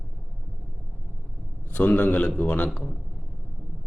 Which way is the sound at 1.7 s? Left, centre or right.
Left.